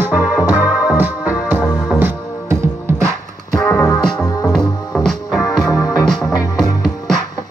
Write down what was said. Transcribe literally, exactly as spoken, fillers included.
(no speech)